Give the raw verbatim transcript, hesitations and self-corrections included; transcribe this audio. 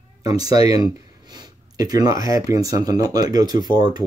I'm saying if you're not happy in something, don't let it go too far to